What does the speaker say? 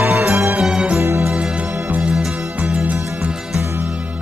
(no speech)